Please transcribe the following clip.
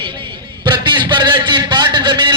प्रतिस्पर्ध्याची पाठ जमिनीला.